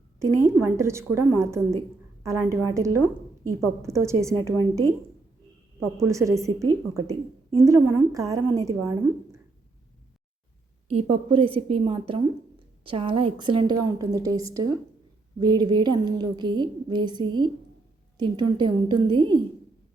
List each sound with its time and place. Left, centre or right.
0.2 s a woman's voice: centre
10.8 s a woman's voice: right